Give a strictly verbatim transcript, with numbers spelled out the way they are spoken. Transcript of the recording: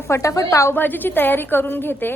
फटाफट पावभाजीची तयारी करून घेते.